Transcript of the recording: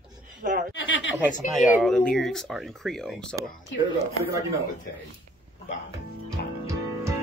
Sorry. Okay, so now y'all, the lyrics are in Creole, so. Here we go. Sing it like you know it. Bye.